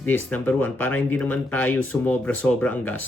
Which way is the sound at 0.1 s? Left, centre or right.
Centre.